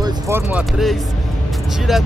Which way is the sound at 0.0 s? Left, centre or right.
Centre.